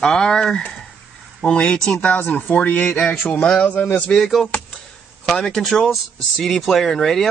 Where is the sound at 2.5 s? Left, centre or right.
Left.